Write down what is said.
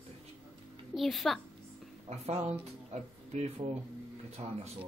Bitch. You I found a beautiful katana sword.